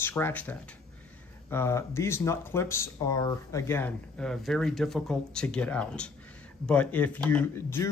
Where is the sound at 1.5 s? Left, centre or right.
Centre.